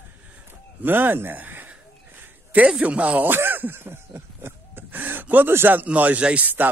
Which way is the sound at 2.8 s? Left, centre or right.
Right.